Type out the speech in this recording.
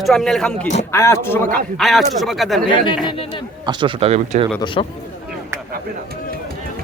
আমি নাহলে খামু কি? আয় 800 টাকা, আয় 800 টাকা দেন। 800 টাকা বিক্রি হয়ে গেল দর্শক।